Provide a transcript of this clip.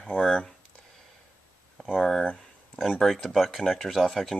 and break the butt connectors off. I can